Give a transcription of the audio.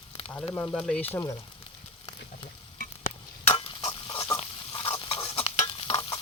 Already మనం దాంట్లో వేసినాం కదా అట్లా.